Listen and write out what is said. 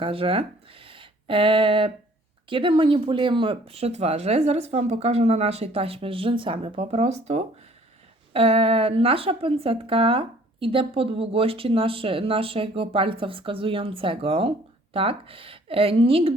Pokażę. Kiedy manipulujemy przy twarzy, zaraz Wam pokażę na naszej taśmie z rzęsami po prostu. Nasza pęsetka idzie po długości naszego palca wskazującego, tak? Nigdy.